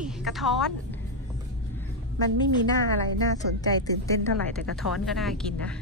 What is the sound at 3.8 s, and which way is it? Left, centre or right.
Speech, centre.